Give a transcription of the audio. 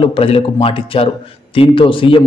ప్రజలకు మాటిచ్చారు. దీంతో సీఎం.